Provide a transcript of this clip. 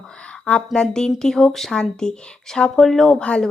আপনার দিনটি হোক শান্তি, সাফল্য ও ভালো।